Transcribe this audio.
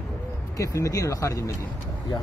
كيف في المدينة ولا خارج المدينة؟